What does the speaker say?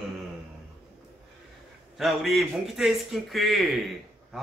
자, 우리 몽키테일 스킹크.